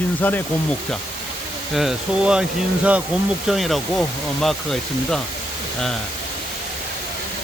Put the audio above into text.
흰산의 곰목장, 예, 소와 흰사 곰목장이라고 마크가 있습니다. 예.